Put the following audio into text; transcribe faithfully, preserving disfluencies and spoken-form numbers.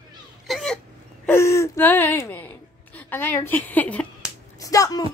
Not me. I'm not your kid. Stop moving.